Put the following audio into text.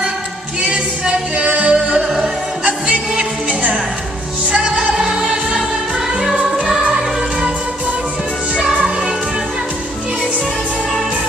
Kiss the girl. I sing with me now.